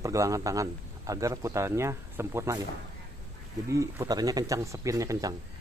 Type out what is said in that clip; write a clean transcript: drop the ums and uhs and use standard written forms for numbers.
Pergelangan tangan agar putarannya sempurna ya. Jadi putarannya kencang, spinnya kencang.